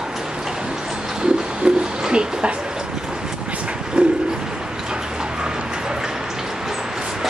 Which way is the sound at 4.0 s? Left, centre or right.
Right.